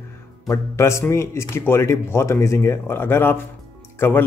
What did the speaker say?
But trust me, इसकी quality बहुत amazing है। और अगर आप कवर